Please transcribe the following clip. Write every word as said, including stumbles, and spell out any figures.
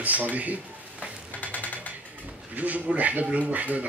الصالحين. جوج نقول حنا منهم وحنا.